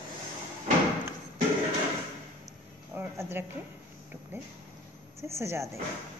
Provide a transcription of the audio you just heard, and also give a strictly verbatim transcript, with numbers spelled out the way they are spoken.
और अदरक के टुकड़े से सजा देंगे।